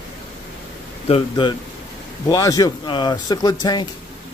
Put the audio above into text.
The Bellagio cichlid tank.